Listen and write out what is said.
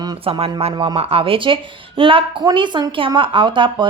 સમાન માનવામાં આવે છે. લાખોની સંખ્યામાં આવતા.